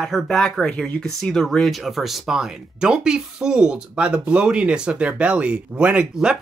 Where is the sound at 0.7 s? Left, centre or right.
Left.